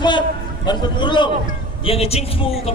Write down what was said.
Ban pynurlong ïa ka jingthmu ka.